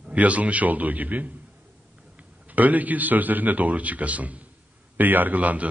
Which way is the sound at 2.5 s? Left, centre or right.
Right.